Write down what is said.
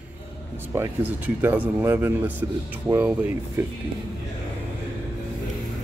This bike is a 2011, listed at $12,850.